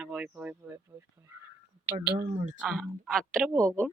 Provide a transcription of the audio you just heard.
പോയി പോയി പോയി പോയി പോയി. ആ, അത്ര പോകും.